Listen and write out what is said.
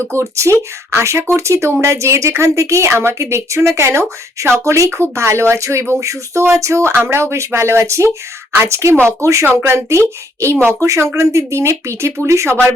করছি। আশা করছি তোমরা যে যেখান থেকেই আমাকে দেখছো না কেন সকলেই খুব ভালো আছো এবং সুস্থ আছো। আমরাও বেশ ভালো আছি। আজকে মকর সংক্রান্তি। এই মকর সংক্রান্তির দিনে পিঠে পুলি সবার।